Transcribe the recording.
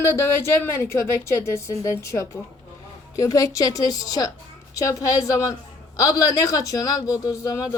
Da döveceğim beni köpek çetesinden çapı. Köpek çetesi çap her zaman. Abla ne kaçıyorsun, al bodozlama da.